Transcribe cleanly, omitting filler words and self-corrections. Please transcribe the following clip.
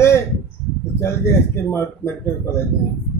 तो चल गए इसके मेडिकल कॉलेज में।